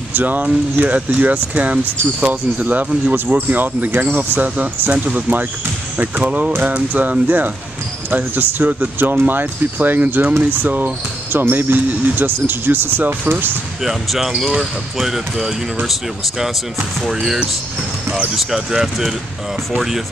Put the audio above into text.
John here at the US Camps 2011. He was working out in the Gangelhoff Center with Mike McCullough, and yeah, I just heard that John might be playing in Germany, so John, maybe you just introduce yourself first. Yeah, I'm Jon Leuer. I played at the University of Wisconsin for 4 years. Just got drafted 40th.